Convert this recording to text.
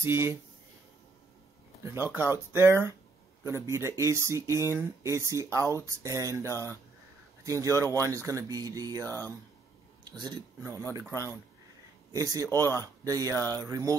See the knockout there. Gonna be the AC in, AC out, and I think the other one is gonna be the is it no, not the ground, AC or the remote.